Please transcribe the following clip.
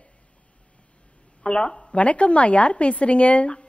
Hello, வணக்கம்மா, யார் பேசுறீங்க?